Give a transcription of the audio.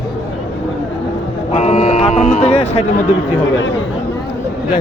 58 থেকে 60-এর মধ্যে বিক্রি হবে আর কি।